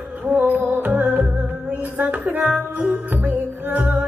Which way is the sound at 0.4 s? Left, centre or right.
Right.